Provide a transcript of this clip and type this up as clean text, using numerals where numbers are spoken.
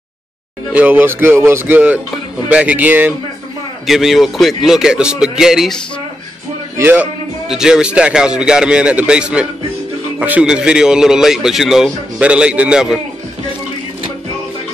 Yo, what's good, what's good? I'm back again, giving you a quick look at the spaghettis. Yep, the Jerry Stackhouses, we got them in at the basement. I'm shooting this video a little late, but you know, better late than never.